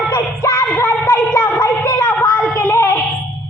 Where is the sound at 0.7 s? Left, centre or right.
Left.